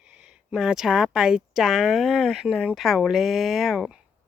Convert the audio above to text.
มาช้าไปจ้า นางเถ่าแล้ว